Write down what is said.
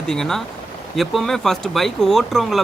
பார்த்தீங்கன்னா எப்போவுமே first bike ஓட்டுறவங்கள.